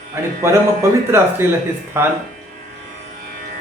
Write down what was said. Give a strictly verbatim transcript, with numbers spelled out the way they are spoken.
आणि परमपवित्र असलेलं हे स्थान.